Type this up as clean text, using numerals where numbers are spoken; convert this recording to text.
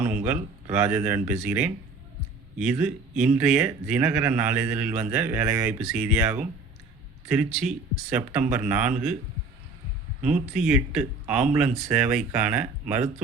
உங்கள் ராஜேந்திரன் பேசுகிறேன். இது இன்றைய தினகரன் நாளிதழில் வந்த வேலைவாய்ப்பு செய்தியாகும். திருச்சி, செப்டம்பர் 4. 108 ஆம்புலன்ஸ் சேவைக்கான மருத்துவ.